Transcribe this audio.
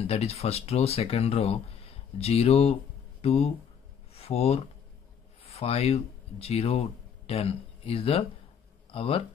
That is first row, second row, 0, 2, 4, 5, 0, 10 is the our.